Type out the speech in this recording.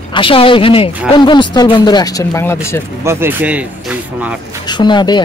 আসা হয় এখানে? কোন কোন স্থল বন্দরে আসছেন বাংলাদেশের? বাস এই সোনাহাট। সোনাহাটে।